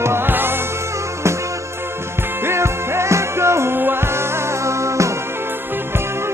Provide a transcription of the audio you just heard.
On. If they go on.